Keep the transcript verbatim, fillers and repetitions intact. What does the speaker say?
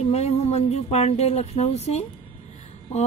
मैं हूं मंजू पांडे लखनऊ से। और।